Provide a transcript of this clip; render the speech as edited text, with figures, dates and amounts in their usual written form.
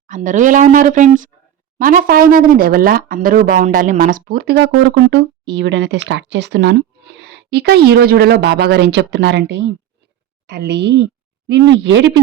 అందరూ ఎలా ఉన్నారు ఫ్రెండ్స్? మన సాయినాథుని దయవల్ల అందరూ బాగుండాలని మనస్ఫూర్తిగా కోరుకుంటూ ఈ వీడియోనైతే స్టార్ట్ చేస్తున్నాను. ఇక ఈ రోజు వీడియోలో బాబాగారు ఏం చెప్తున్నారంటే, తల్లి, నిన్ను.